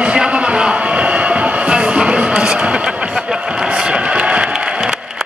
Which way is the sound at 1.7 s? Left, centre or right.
Centre.